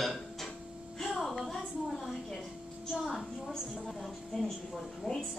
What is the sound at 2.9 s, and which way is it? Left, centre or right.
Speech, centre.